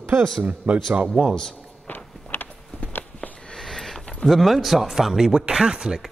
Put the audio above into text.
Person Mozart was. The Mozart family were Catholic.